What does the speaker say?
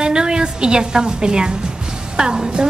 De novios y ya estamos peleando. Vamos.